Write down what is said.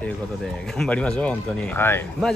ということで頑張りましょう、本当に。はい。まあ。